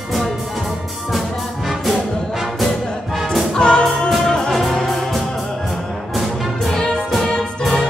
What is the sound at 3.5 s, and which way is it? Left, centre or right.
Music, centre.